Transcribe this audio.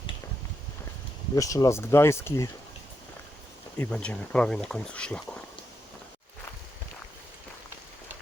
Jeszcze Las Gdański i będziemy prawie na końcu szlaku.